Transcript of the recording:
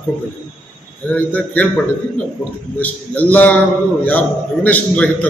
ಹೋಗಬೇಡಿ, ಏನಿದ್ದರೆ ಕೇಳ್ಪಟ್ಟಿದ್ದೀನಿ, ನಾವು ಕೊಡ್ತೀವಿ. ಎಲ್ಲರಿಗೂ ಯಾರು ರೆವ್ಯುನೇಷನ್ ರಹಿತ.